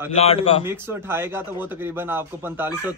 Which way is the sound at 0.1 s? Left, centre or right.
Left.